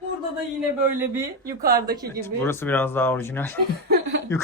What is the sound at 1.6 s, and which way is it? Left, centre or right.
Speech, right.